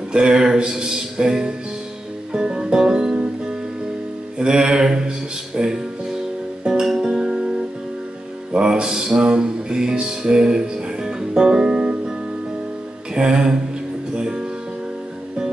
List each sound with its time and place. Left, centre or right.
0.1 s speech: right
2.3 s music: right
4.4 s music: right
8.5 s music: right
13.1 s speech: right
14.1 s music: right